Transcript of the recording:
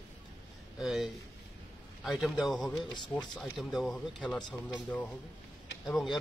Item দেওয়া হবে, sports item দেওয়া হবে, খেলার সরঞ্জাম দেওয়া হবে এবং এর।